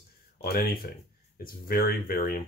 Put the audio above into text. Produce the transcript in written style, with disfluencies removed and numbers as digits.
on anything. It's very, very important.